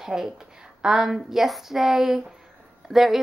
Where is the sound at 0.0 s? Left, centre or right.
Centre.